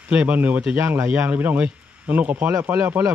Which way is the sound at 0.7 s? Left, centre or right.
Right.